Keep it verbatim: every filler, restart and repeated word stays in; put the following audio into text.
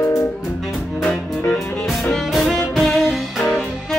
(no speech)